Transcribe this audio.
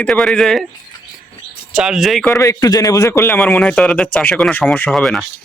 নিতে পারি যে চাষ যেই করবে একটু জেনে বুঝে করলে আমার মনে হয় তাদের চাষে কোনো সমস্যা হবে না।